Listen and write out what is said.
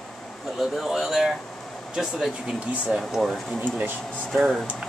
Put a little bit of oil there, just so that you can guisa, or in English, stir.